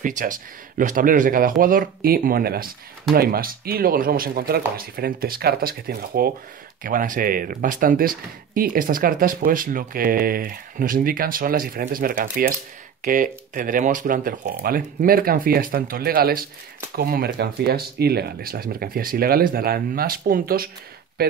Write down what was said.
Fichas, los tableros de cada jugador y monedas. No hay más. Y luego nos vamos a encontrar con las diferentes cartas que tiene el juego, que van a ser bastantes. Y estas cartas, pues lo que nos indican son las diferentes mercancías que tendremos durante el juego, ¿vale? Mercancías tanto legales como mercancías ilegales. Las mercancías ilegales darán más puntos, pero